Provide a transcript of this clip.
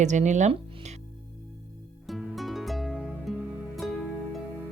ভেজে নিলাম।